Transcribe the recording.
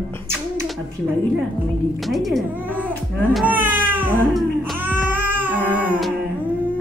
Apa bagilah, dikai lah.